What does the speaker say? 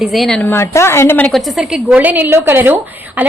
Design అనమాట. And మనకి వచ్చేసరికి golden yellow colour.